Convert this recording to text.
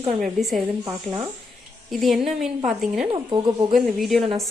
குழம்பு எப்படி செய்யுதுன்னு பார்க்கலாம். இது என்ன மீன் பார்த்தீங்கன்னா நான் போக போக இந்த வீடியோவில் நான்